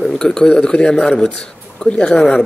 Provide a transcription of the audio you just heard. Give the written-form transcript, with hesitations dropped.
קודם גיין אין ארבעט, קודם גיי איך אריין אין ארבעט.